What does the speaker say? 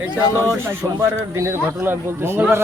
এটা হলো সোমবারের দিনের ঘটনা আমি বলতেছি।